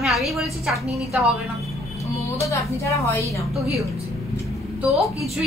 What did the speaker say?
আমি আগেই বলেছি চাটনি নিতে হবে না, মোমো তো চাটনি ছাড়া হয়ই না। তো কি হচ্ছে, তো কিছুই।